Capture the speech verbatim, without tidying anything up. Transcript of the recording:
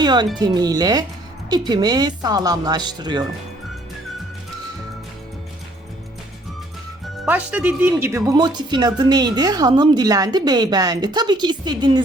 Yöntemiyle ipimi sağlamlaştırıyorum. Başta dediğim gibi bu motifin adı neydi? Hanım dilendi, bey beğendi. Tabii ki istediğiniz